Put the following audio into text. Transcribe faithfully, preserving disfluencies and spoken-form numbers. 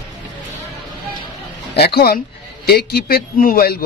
এখন এই keypad mobile.